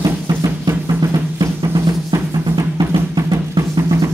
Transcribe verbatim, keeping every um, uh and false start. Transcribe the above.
(no speech)